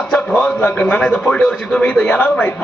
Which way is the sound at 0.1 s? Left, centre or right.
Centre.